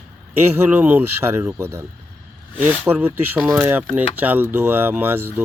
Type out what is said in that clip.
এ হলো মূল সারের উপাদান। এর পরবর্তী সময়ে আপনি চাল ধোয়া, মাছ ধোয়া।